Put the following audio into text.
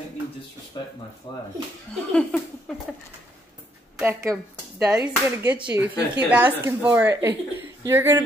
Make me disrespect my flag. Beckham, Daddy's gonna get you if you keep asking for it. You're gonna